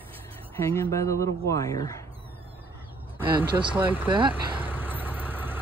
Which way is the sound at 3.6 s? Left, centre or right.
Centre.